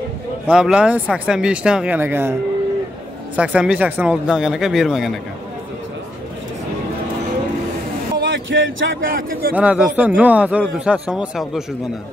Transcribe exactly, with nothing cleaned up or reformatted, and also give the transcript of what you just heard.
Mana bularni sakson beshdan qilgan ekan. Sakson besh, sakson oltidan qilgan ekan, bermagan ekan. Mana do'stlar, nol hazor dusad so'm savdo shud mana.